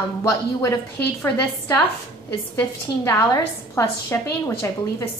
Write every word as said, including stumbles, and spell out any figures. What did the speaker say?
Um, what you would have paid for this stuff is fifteen dollars plus shipping, which I believe is